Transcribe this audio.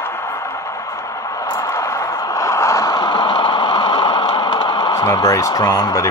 It's not very strong, but